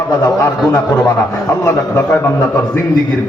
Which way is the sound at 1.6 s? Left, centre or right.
Left.